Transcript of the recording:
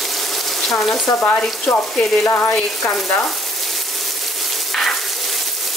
छान असा बारीक चॉप केलेला हा एक कांदा.